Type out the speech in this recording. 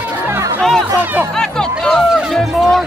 Eco qua!